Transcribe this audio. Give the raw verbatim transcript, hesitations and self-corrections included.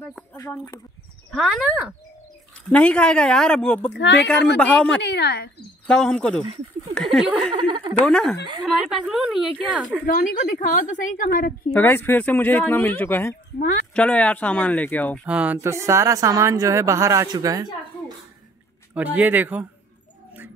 हाँ ना, नहीं खाएगा यार अब वो बेकार में बहाओ मत। नहीं रहा है। लाओ हमको दो। दो ना, हमारे पास मुंह नहीं है क्या? रोनी को दिखाओ तो सही कहाँ रखी है। तो गाइस फिर से मुझे इतना मिल चुका है। चलो यार सामान लेके आओ। हाँ तो सारा सामान जो है बाहर आ चुका है और ये देखो।